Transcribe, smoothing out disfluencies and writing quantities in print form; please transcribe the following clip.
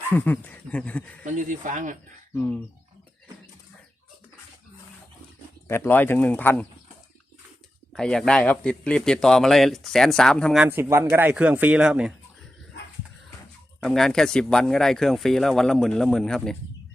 มันอยู่ที่ฟางอ่ะ 800ถึง1,000ใครอยากได้ครับรีบติดต่อมาเลย130,000ทำงาน10 วันก็ได้เครื่องฟรีแล้วครับเนี่ย ทำงานแค่10 วันก็ได้เครื่องฟรีแล้ววันละหมื่นละหมื่นครับเนี่ย